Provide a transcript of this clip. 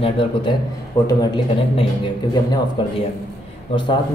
Network होते हैं automatically connect नहीं होंगे क्योंकि हमने ऑफ कर दिया है। और साथ